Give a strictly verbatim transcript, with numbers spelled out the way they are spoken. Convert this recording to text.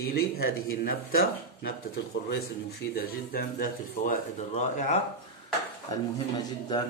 هذه النبتة، نبتة القريص المفيدة جدا ذات الفوائد الرائعة المهمة جدا.